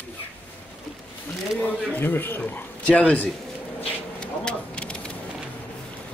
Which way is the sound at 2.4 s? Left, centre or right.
Left.